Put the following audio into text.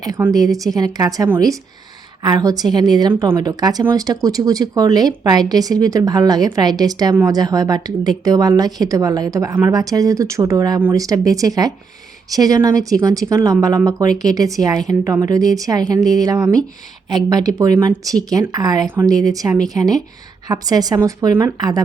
এখন দিয়ে দিচ্ছি এখানে কাঁচামরিচ, আর হচ্ছে এখানে দিয়ে দিলাম টমেটো। কাঁচামরিচটা কুচি কুচি করলে ফ্রাইড রাইসের ভিতর ভালো লাগে, ফ্রাইড রাইসটা মজা হয়, বাট দেখতেও ভালো লাগে, খেতেও ভালো লাগে। তবে আমার বাচ্চারা যেহেতু ছোটো, ওরা মরিচটা বেছে খায়, সেজন্য আমি চিকন চিকন লম্বা লম্বা করে কেটেছি। আর এখানে টমেটো দিয়েছি, আর এখানে দিয়ে দিলাম আমি এক বাটি পরিমাণ চিকেন। আর এখন দিয়ে দিচ্ছি আমি এখানে হাফ চায়ের চামচ পরিমাণ আদা।